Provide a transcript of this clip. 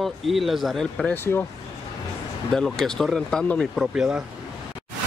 Y les daré el precio de lo que estoy rentando mi propiedad.